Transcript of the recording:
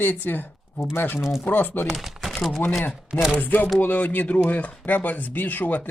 Птиці в обмеженому просторі, щоб вони не роздьобували одні других, треба збільшувати.